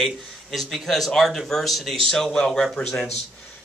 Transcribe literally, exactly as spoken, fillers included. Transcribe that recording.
Is because our diversity so well represents